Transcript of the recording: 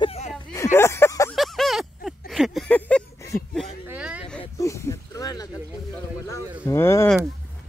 Ah.